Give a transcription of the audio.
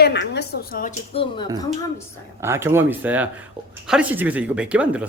만났어서 지금 경험 있어요. 아, 경험 있어요. 하리 씨 집에서 이거 몇 개 만들었어요?